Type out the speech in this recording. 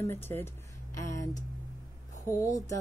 Limited and Paul.